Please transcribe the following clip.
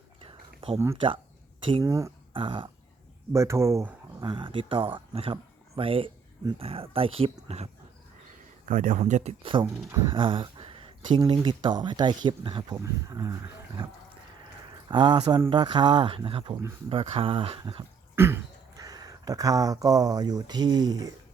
ผมจะทิ้ง เบอร์โทร ติดต่อนะครับ ไว้ ใต้คลิปนะครับ ก็เดี๋ยวผมจะติดส่ง ทิ้งลิงก์ติดต่อไว้ใต้คลิปนะครับผม นะครับ ส่วนราคานะครับผมราคานะครับ ราคาก็อยู่ที่